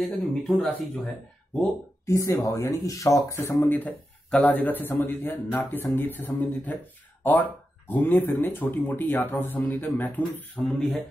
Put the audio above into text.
कि मिथुन राशि जो है वो तीसरे भाव यानी कि शौक से संबंधित है, कला जगत से संबंधित है, नाट्य संगीत से संबंधित है और घूमने फिरने छोटी मोटी यात्राओं से संबंधित है, मैथुन संबंधी है।